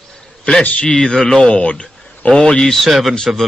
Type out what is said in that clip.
Bless ye the Lord, all ye servants of the